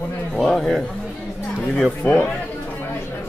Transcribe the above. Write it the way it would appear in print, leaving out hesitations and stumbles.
Well, here, I'll give you a fork.